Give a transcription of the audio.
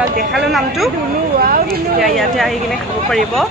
দেখালো নামটো, এতিয়া ইয়াতে আহি কিনে খাব পাৰিব।